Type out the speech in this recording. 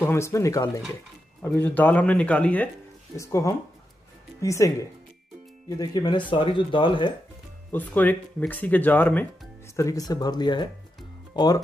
तो हम इसमें निकाल लेंगे। अब ये जो दाल हमने निकाली है इसको हम पीसेंगे। ये देखिए, मैंने सारी जो दाल है उसको एक मिक्सी के जार में इस तरीके से भर लिया है और।